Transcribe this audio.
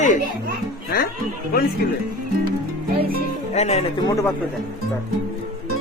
হ্যাঁ, কোন স্কুলে? এনে এনে তুই মোটু পাতলু দেখ।